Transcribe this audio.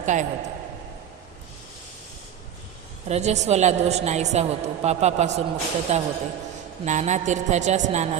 काय होतं? रजस्वला दोष नाहीसा होतो, पापापासून मुक्तता होते. नाना तीर्थाच्या स्नानात.